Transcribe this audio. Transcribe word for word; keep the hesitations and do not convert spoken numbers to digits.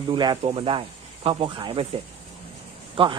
ดูแลตัวมันได้ เพราะพอขายไปเสร็จ ก็หา